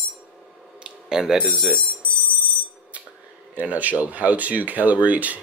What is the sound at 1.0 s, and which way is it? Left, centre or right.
Speech, centre.